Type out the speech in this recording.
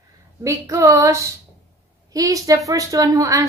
Because he is the first one who